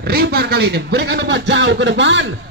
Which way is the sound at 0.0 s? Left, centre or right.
Right.